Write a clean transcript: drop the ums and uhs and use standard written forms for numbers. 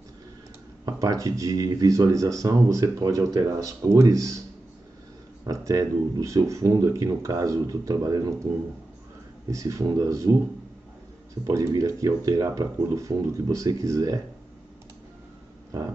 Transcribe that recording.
A parte de visualização, você pode alterar as cores até do seu fundo. Aqui no caso, estou trabalhando com esse fundo azul. Você pode vir aqui e alterar para a cor do fundo que você quiser, tá?